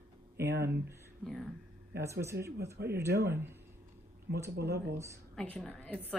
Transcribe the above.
And that's with what you're doing, multiple levels. I can. It's